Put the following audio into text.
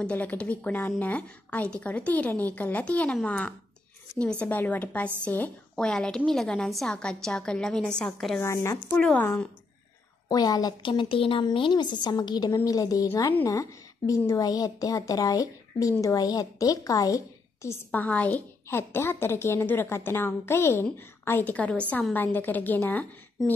මුදලකට විකුණන්න අයිතිකරු තීරණය කරලා තියෙනවා. නිවස බැලුවට පස්සේ ඔයාලට මිල ගණන් සාකච්ඡා කරලා වෙනසක් කරගන්නත් පුළුවන්. ඔයාලත් කැමති නම් මේ නිවස සමග ඉඩම මිලදී ගන්න 074 071 35 74 කියන දුරකථන අංකයෙන් අයිතිකරුව සම්බන්ධ කරගෙන.